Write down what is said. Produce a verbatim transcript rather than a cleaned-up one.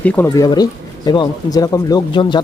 কোনো বিয়ে বাড়ি এবং যেরকম লোকজন।